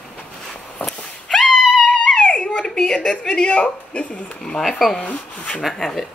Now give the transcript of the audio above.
Hey, you want to be in this video? This is my phone. You cannot have it.